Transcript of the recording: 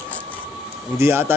Hindi ata.